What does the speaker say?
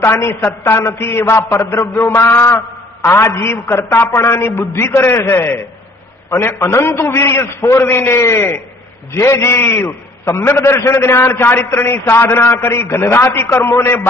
પોતાની સત્તા નથી એવા પરદ્રવ્યોમાં આ જીવ કર્તાપણાની બુદ્ધિ કરે છે અને અનંત વીર્ય સ્ફોરવીને જે જીવ સમ્યક દર્શન જ્ઞાન ચારિત્રની સાધના કરી ઘનઘાતી કર્મોને.